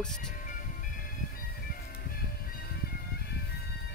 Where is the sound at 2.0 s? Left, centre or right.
Left.